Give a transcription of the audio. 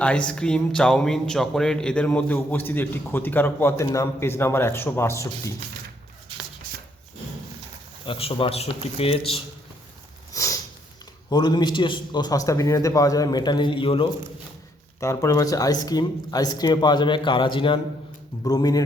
Ice cream, chowmein, chocolate এদের মধ্যে উপস্থিত একটি ক্ষতিকারক পদার্থের নাম, page number 162, 162 page. হলুদ মিষ্টি ও সস্তা বিরিয়ানিতে পাওয়া যাবে মেটানিল ইয়েলো। তারপরে হচ্ছে আইসক্রিম, আইসক্রিমে পাওয়া যাবে কারাজিনান, ব্রোমিনের।